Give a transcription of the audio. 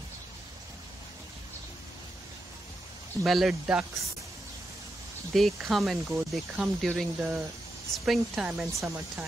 Mallard ducks, they come and go. They come during the springtime and summertime.